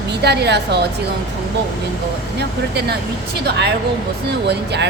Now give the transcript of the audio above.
미달이라서 지금 경보 울린 거거든요. 그럴 때는 위치도 알고 무슨 원인지 알고.